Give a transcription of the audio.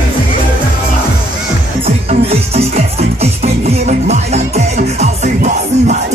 Trinken richtig kräftig, ich bin hier mit meiner Gang aus den Bossen.